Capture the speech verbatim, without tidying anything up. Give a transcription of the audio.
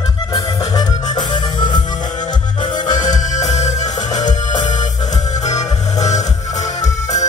(no speech)